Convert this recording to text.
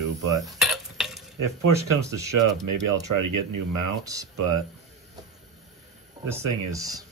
But if push comes to shove, maybe I'll try to get new mounts, but this thing is